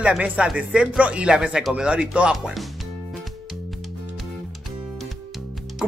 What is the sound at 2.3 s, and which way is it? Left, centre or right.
Speech, centre.